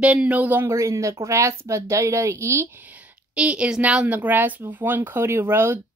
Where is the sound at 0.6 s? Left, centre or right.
Right.